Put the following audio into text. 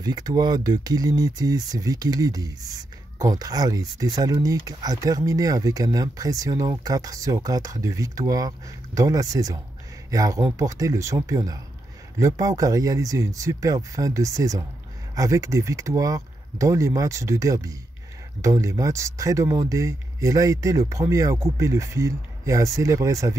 Victoire de Kilinitis Vikilidis contre Aris Thessalonique a terminé avec un impressionnant 4 sur 4 de victoire dans la saison et a remporté le championnat. Le PAOK a réalisé une superbe fin de saison avec des victoires dans les matchs de derby. Dans les matchs très demandés, il a été le premier à couper le fil et à célébrer sa victoire.